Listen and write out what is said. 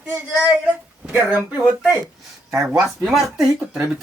ते गरम पी होतय काय वास बी मारतय ही कुत्रा बित्र.